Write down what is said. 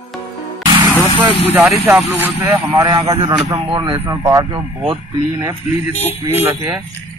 दोस्तों एक गुजारिश है आप लोगों से, हमारे यहाँ का जो रणथंभौर नेशनल पार्क है वो बहुत क्लीन है, प्लीज इसको क्लीन रखें।